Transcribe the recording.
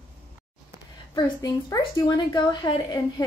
First things first, you want to go ahead and hit